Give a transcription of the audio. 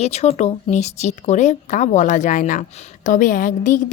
ছোট নিশ্চিত করে তা বলা যায় না। তবে একদিক।